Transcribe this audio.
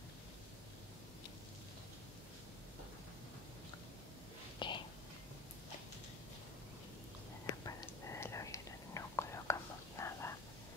Ok. En la parte de la ojera no colocamos nada.